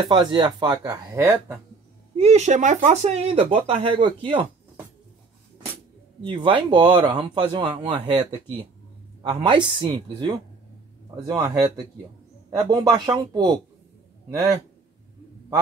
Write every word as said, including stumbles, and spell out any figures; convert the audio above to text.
Fazer a faca reta, ixi, é mais fácil ainda. Bota a régua aqui, ó, e vai embora. Vamos fazer uma, uma reta aqui. As mais simples, viu? Fazer uma reta aqui, ó. É bom baixar um pouco, né?